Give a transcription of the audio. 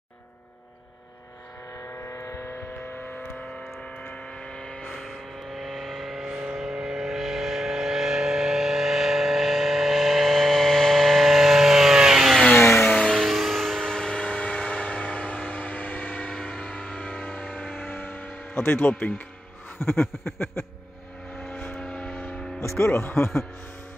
A teď loping. A skoro.